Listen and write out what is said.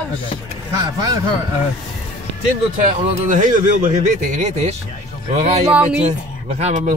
Ga veilig. Tim doet, omdat het een hele wilde rit is. We rijden met, we gaan met